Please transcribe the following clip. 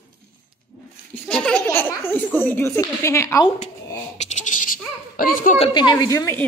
इसको वीडियो से करते हैं आउट और इसको करते हैं वीडियो में।